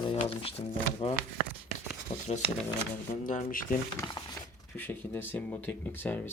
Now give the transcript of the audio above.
Yazmıştım galiba. Faturasıyla beraber göndermiştim. Şu şekilde Sinbo Teknik Servis.